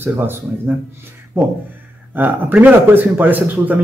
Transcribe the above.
Observações, né? Bom, a primeira coisa que me parece absolutamente